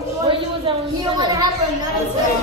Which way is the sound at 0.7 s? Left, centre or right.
Centre.